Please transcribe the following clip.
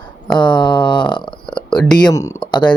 DM, അതായത്.